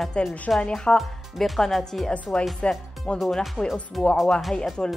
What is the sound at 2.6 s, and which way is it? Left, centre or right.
Speech, left.